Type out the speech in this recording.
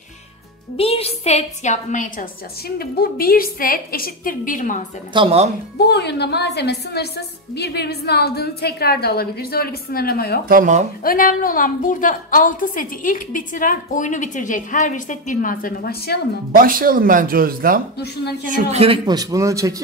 Bir set yapmaya çalışacağız. Şimdi bu bir set eşittir bir malzeme. Tamam. Bu oyunda malzeme sınırsız. Birbirimizin aldığını tekrar da alabiliriz. Öyle bir sınırlama yok. Tamam. Önemli olan burada 6 seti ilk bitiren oyunu bitirecek. Her bir set bir malzeme. Başlayalım mı? Başlayalım bence Özlem. Dur şunları kenara Şu alalım. kırıkmış. Bunu çekeyim.